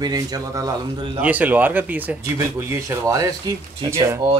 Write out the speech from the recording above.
इंशाअल्लाह ताला अल्हम्दुलिल्लाह। ये शलवार का पीस है? जी बिल्कुल, ये शलवार है इसकी, ठीक है। और।